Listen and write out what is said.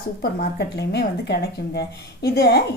Super மார்க்கெட்லேயுமே வந்து கிடைக்குங்க. இதை.